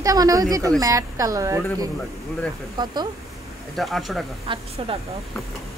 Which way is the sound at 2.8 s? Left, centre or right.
Centre.